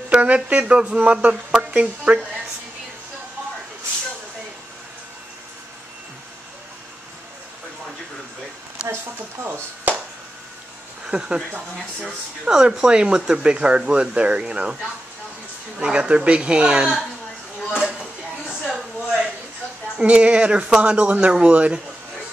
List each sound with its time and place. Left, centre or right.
0.1 s speech: right
8.8 s speech: right
11.1 s speech: centre
15.8 s speech: centre
17.7 s a sound: centre
20.0 s speech: right